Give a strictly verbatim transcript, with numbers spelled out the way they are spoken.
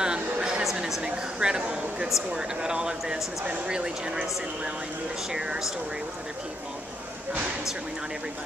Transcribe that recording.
Um, my husband is an incredible good sport about all of this and has been really generous in allowing me to share our story with other people, uh, and certainly not everybody.